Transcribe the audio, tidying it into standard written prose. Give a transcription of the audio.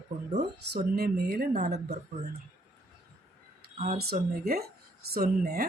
ಕೊಂಡು ಸೊನ್ನೆ ಮೇಲೆ ನಾಲ್ಕು ಬರ್ಕೊಳ್ಳೋಣ. ಆರು ಸೊನ್ನೆಗೆ ಸೊನ್ನೆ.